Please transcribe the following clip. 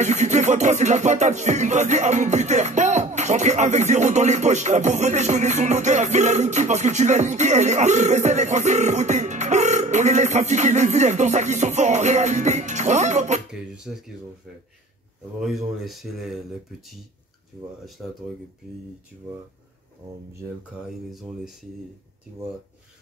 Du x3, c'est de la patate, je fais une passe D à mon buteur. J'entrais avec zéro dans les poches, la pauvreté, je connais son odeur. Elle fait la niquer parce que tu l'as niqué, elle est archi elle croit que c'est une beauté. On les laisse trafiquer les vies, dans ça qui sont forts en réalité. Je crois que Ok, je sais ce qu'ils ont fait. D'abord, ils ont laissé les petits, tu vois, acheter la drogue et puis, tu vois, en GLK, ils les ont laissés, tu vois.